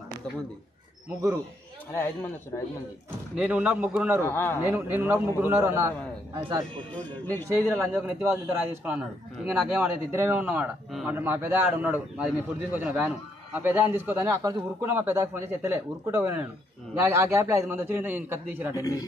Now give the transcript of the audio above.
ఎంతమంది? ముగ్గురు. అదే 5 మంది వచ్చారు. 5 మంది. నేను ఉన్నప్పుడు ముగ్గురు ఉన్నారు. నేను ఉన్నప్పుడు ముగ్గురు ఉన్నారు అన్న. సార్ నేను చేతిలో లంజోకి నెత్తి వాళ్ళు రాయి తీసుకున్నా అన్నాడు. ఇంకా నాకేం ఆడేది, ఇద్దరేమే ఉన్నాం ఆడ. మా పెద్ద ఆడ ఉన్నాడు, మాది మేము ఫుడ్ తీసుకొచ్చిన వ్యాను. మా పెద్ద ఆయన తీసుకోదని అక్కడ నుంచి ఉరుక్కుంటా మా పెద్ద ఫోన్ చేసి ఎత్తలే, ఉరుక్కుంటా పోయినా నేను. ఆ గ్యాప్లో 5 మంది వచ్చి నేను కత్తి తీసిరంట.